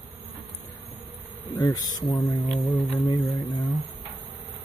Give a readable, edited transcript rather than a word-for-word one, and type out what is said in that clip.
They're swarming all over me right now.